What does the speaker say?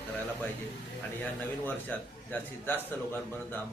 करायला पाहिजे आणि या नवीन वर्षात जास्तीत जास्त लोकांपर्यंत.